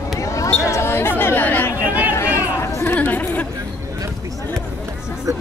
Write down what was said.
Ay, señora.